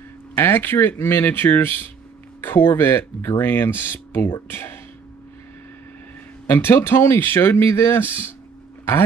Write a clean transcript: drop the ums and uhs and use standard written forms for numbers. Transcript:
Accurate Miniatures Corvette Grand Sport. Until Tony showed me this, I